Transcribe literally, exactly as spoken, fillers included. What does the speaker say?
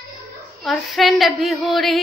और फ्रेंड अभी हो रही।